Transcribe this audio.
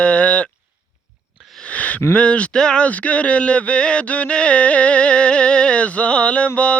Min ji te hez kir li vê dunê, zalim bavê.